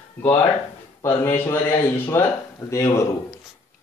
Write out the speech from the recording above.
God, परमेश्वर या ईश्वर, देवरू।